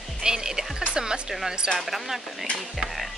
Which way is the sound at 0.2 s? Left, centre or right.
Centre.